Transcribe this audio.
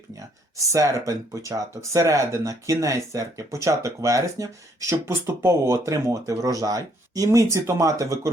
Серпень початок, середина, кінець серпня, початок вересня, щоб поступово отримувати врожай. І ми ці томати використовуємо.